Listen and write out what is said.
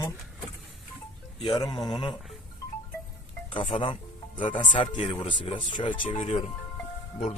Yarım mumunu kafadan, zaten sert yeri burası biraz. Şöyle çeviriyorum. Burada.